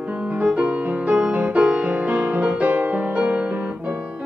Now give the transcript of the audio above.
(no speech)